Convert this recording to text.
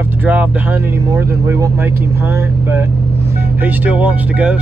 To drive to hunt anymore, then we won't make him hunt, but he still wants to go.